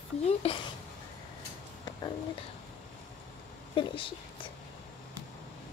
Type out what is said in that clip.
See it? But I'm gonna finish it.